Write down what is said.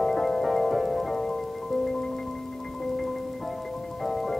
(no speech)